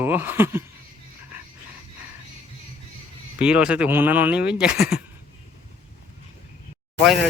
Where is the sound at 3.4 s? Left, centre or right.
Centre.